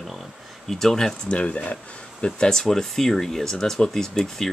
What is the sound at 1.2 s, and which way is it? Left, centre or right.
Speech, left.